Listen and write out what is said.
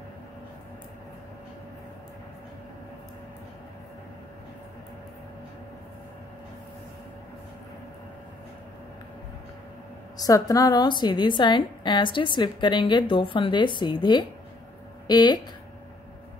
17 रो सीधी side, as slip करेंगे, दो फंदे सीधे, एक।